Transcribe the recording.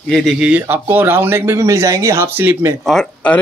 ये देखिए, आपको राउंड नेक में भी मिल जाएंगी, हाफ स्लीव में। और अरे।